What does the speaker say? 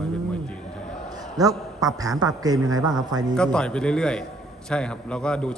เป็นมวยจีนใช่ครับ แล้วปรับแผนปรับเกมยังไงบ้างครับไฟต์นี้ ก็ต่อยไปเรื่อยๆ ใช่ครับแล้วก็ดู